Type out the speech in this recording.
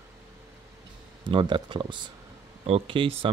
Not that close. Okay, some.